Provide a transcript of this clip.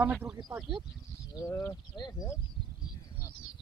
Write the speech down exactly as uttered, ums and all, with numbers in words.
Mamy drugi pakiet? Eee, a ja wiem.